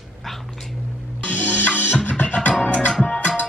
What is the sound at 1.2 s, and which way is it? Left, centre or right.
Music, left.